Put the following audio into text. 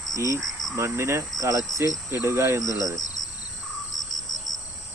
ഈ മണ്ണിനെ കളച്ച് ഇടുക എന്നുള്ളത്.